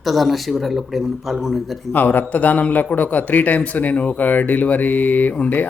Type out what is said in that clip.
రక్తదాన శిబిరాల్లో కూడా ఏమైనా పాల్గొనడం జరిగింది? రక్తదానంలో కూడా ఒక 3 టైమ్స్ నేను ఒక డెలివరీ ఉండే.